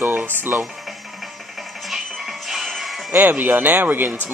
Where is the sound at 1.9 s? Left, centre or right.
Centre.